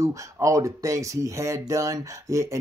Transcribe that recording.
All the things he had done. And